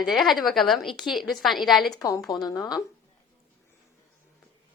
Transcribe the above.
Hadi bakalım. İki, lütfen ilerlet pomponunu.